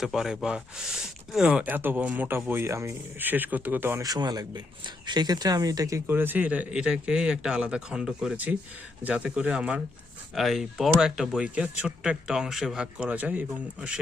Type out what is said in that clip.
পারে বা এত মোটা বই আমি শেষ করতে করতে অনেক সময় লাগবে। সেই ক্ষেত্রে আমি এটাকে করেছি, এটাকেই একটা আলাদা খণ্ড করেছি, যাতে করে আমার এই বড় একটা বইকে ছোট্ট একটা অংশে ভাগ করা যায় এবং।